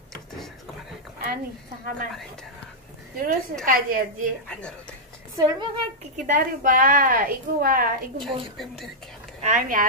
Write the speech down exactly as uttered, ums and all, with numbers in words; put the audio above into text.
됐어, 그만해, 그만해. 아니, 잠깐만. 그만해, 이제. 누르실까지 해야지. 안 열어도 돼, 이제. 설명할게, 기다려봐. 이거 와. 이거 뭐. 자기 빼면 이렇게 안 돼. 아니.